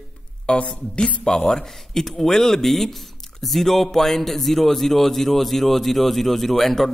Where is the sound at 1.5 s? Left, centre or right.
Centre.